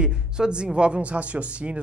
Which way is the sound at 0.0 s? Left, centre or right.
Centre.